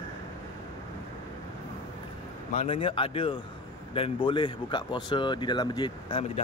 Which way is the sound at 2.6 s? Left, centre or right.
Left.